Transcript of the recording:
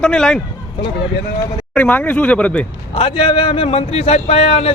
ની લાઈન. તમારી માંગણી શું છે ભરતભાઈ? આજે હવે અમે મંત્રી સાહેબ પાસે અને